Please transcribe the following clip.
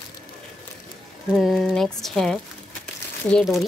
Next है ये डोरी।